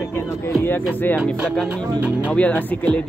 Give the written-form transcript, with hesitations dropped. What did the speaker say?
Que no quería que sea mi flaca ni mi novia, así que le